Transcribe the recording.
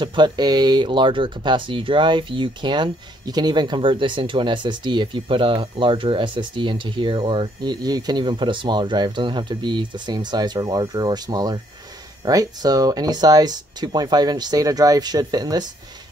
To put a larger capacity drive, you can. You can even convert this into an SSD if you put a larger SSD into here, or you can even put a smaller drive. It doesn't have to be the same size or larger or smaller. Alright, so any size 2.5 inch SATA drive should fit in this.